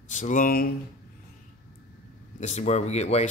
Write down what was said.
Saloon. This is where we get